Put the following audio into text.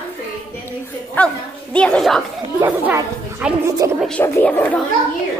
Oh, the other dog! The other dog! I need to take a picture of the other dog.